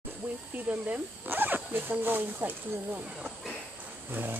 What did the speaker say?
We feed on them, they can go inside to the room. Yeah.